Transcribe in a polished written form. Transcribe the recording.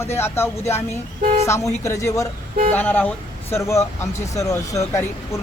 आता उद्या आम्ही सामूहिक रजेवर जाणार आहोत. सर्व आमचे सर्व सहकारी पूर्ण.